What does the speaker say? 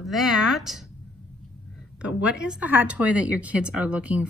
That. But what is the hot toy that your kids are looking